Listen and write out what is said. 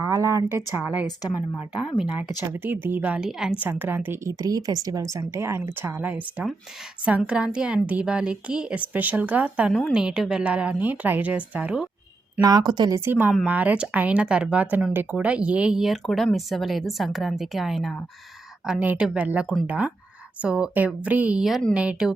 చాలా అంటే చాలా ఇష్టం అనమాట. వినాయక చవితి, దీవాలి అండ్ సంక్రాంతి, ఈ 3 ఫెస్టివల్స్ అంటే ఆయనకు చాలా ఇష్టం. సంక్రాంతి అండ్ దీవాళికి ఎస్పెషల్గా తను నేటివ్ వెళ్ళాలని ట్రై చేస్తారు. నాకు తెలిసి మా మ్యారేజ్ అయిన తర్వాత నుండి కూడా ఏ ఇయర్ కూడా మిస్ అవ్వలేదు సంక్రాంతికి ఆయన నేటివ్ వెళ్ళకుండా. So every year native.